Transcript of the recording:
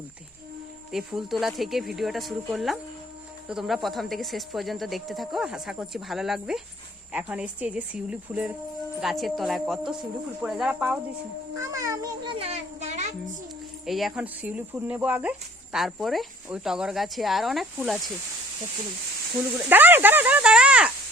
তুলতে। এই ফুল তোলা থেকে ভিডিওটা শুরু করলাম। তো তোমরা প্রথম থেকে শেষ পর্যন্ত দেখতে থাকো, আশা করছি ভালো লাগবে। এখন এসছি এই যে শিউলি ফুলের গাছের তলায়, কত শিউলি ফুল পড়ে, যারা পাও দিস না। আমি এগুলো না দাঁড়াচ্ছি। এই যে এখন শিউলি ফুল নেবো আগে, তারপরে ওই টগর গাছে আর অনেক ফুল আছে, সে ফুলগুলো দাঁড়া দাঁড়া দাঁড়া দাঁড়া।